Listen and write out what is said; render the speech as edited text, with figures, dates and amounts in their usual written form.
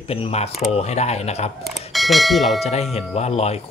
เป็น macro ให้ได้นะครับ เพื่อที่เราจะได้เห็นว่ารอย